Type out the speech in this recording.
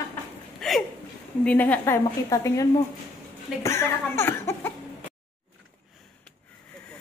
Hindi na nga tayo makita. Tingnan mo. Nagrita na kami.